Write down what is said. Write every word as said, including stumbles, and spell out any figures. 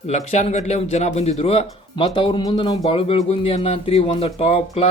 ಲಕ್ಷಾನುಗಟ್ಲೆ ಜನ ಬಂದಿದ್ರು. ಮತ್ತು ಅವ್ರ ಮುಂದೆ ನಾವು ಬಾಳು ಬೆಳಗುಂದಿ ಅನ್ನತ್ರಿ ಒಂದು ಟಾಪ್ ಕ್ಲಾಸ್.